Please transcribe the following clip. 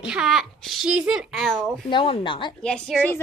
Cat, she's an elf. No, I'm not. Yes, you're. She's